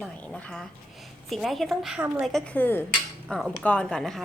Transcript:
หน่อยนะคะ สิ่งแรกที่ต้องทำเลยก็คืออุปกรณ์ก่อนนะคะ